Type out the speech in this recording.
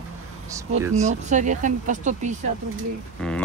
Вот мед с орехами по 150 рублей.